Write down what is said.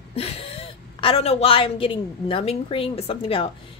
I don't know why I'm getting numbing cream, but something about